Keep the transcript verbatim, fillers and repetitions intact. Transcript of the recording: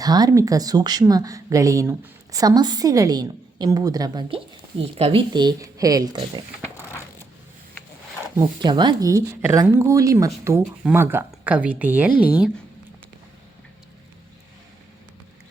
ಧಾರ್ಮಿಕ ಸೂಕ್ಷ್ಮಗಳೇನು, ಸಮಸ್ಯೆಗಳೇನು ಎಂಬುದರ ಬಗ್ಗೆ ಈ ಕವಿತೆ ಹೇಳ್ತದೆ. ಮುಖ್ಯವಾಗಿ ರಂಗೋಲಿ ಮತ್ತು ಮಗ ಕವಿತೆಯಲ್ಲಿ.